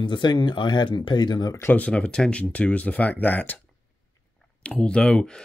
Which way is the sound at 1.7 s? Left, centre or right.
Left.